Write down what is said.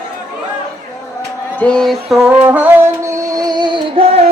जे सोहानी।